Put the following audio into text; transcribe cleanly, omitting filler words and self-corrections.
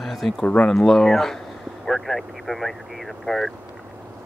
I think we're running low. Yeah, I'm working on keeping my skis apart.